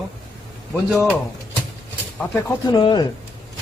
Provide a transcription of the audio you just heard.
먼저 앞에 커튼을